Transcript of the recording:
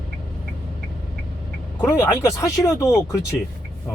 그래, 아니 그러니까 사실에도 그렇지.